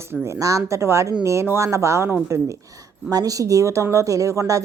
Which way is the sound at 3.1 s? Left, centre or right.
Right.